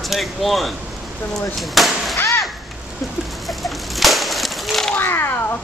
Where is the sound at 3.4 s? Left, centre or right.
Centre.